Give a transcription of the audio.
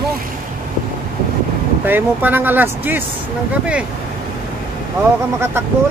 Mo. Hintayin mo pa ng alas 10 ng gabi. Bago ka makatakbo.